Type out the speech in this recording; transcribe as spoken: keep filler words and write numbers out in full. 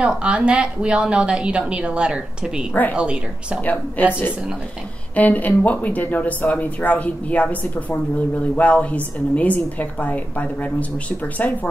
On that, we all know that you don't need a letter to be Right. a leader. So Yep. It's- that's just another thing. And and what we did notice, though, I mean, throughout, he, he obviously performed really, really well. He's an amazing pick by, by the Red Wings, and we're super excited for him.